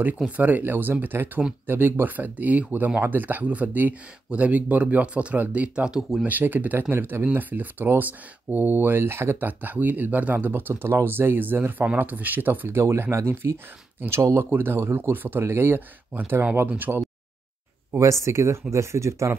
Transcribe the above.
اوريكم فرق الأوزان بتاعتهم، ده بيكبر في قد إيه، وده معدل تحويله في قد إيه، وده بيكبر بيقعد فترة قد إيه بتاعته، والمشاكل بتاعتنا اللي بتقابلنا في الافتراس، والحاجة بتاع التحويل، البرد عند البط نطلعه إزاي، إزاي نرفع مناعته في الشتاء وفي الجو اللي إحنا قاعدين فيه. ان شاء الله كل ده هقوله لكم الفترة اللي جاية، وهنتابع مع بعض ان شاء الله. وبس كده، وده الفيديو بتاعنا.